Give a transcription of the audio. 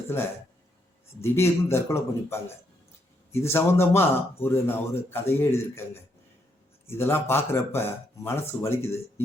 திடீர்னு தற்கொலை பண்ணிப்பாங்க. இது சம்மந்தமாக நான் ஒரு கதையே எழுதியிருக்கேங்க. இதெல்லாம் பார்க்குறப்ப மனசு வலிக்குது.